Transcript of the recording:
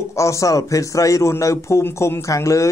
អសលភេទស្រីរស់នៅភូមិឃុំខាងលើ។